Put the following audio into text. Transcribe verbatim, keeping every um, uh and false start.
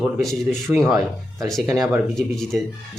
Vote বেশি যদি swing হয়, তাহলে সেখানে আবার বিজেপি জিতে।